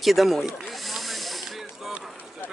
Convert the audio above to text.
Идти домой.